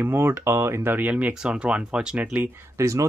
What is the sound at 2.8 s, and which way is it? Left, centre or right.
Speech, right.